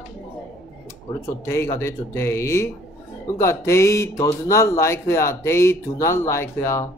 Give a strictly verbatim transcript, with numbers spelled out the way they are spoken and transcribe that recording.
그렇죠. They가 됐죠. They. 그러니까 they does not like야, they do not like야.